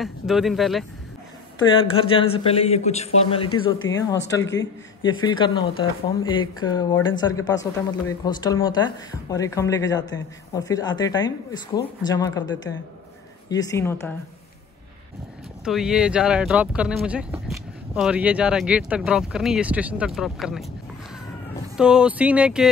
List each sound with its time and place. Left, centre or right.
0.0 s speech: centre
1.6 s speech: centre
4.1 s speech: left
5.0 s speech: centre
15.6 s speech: centre
21.7 s speech: centre